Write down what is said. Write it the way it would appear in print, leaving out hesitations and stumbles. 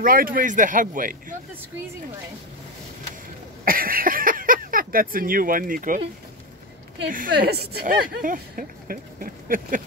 Right way is the hug way. Not the squeezing way. That's a new one, Nico. Head first.